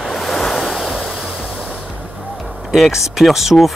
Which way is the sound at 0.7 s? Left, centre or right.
Centre.